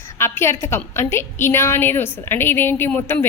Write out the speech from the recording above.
అభ్యర్థకం అంటే ఇనా అనేది వస్తుంది. అంటే ఇదేంటి మొత్తం?